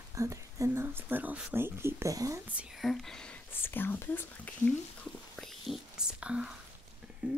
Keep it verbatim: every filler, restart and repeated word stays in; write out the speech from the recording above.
Other than those little flaky bits, your scalp is looking great. Um,